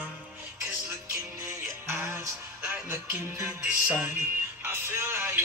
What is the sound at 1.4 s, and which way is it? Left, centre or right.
Music, right.